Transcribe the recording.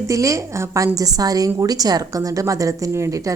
ഇതിൽ പഞ്ചസാരയും കൂടി ചേർക്കുന്നുണ്ട് മധുരത്തിന് വേണ്ടിയിട്ട്.